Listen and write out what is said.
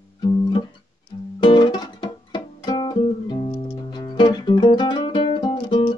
(no speech)